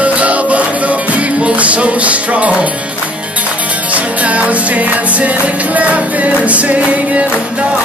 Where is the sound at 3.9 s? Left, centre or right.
Right.